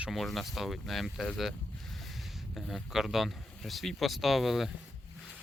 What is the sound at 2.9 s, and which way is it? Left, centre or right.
Speech, centre.